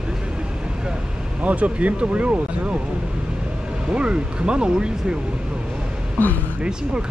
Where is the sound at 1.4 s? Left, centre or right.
Right.